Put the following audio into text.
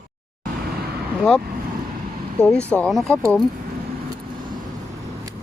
ครับ ตัวที่สองนะครับผม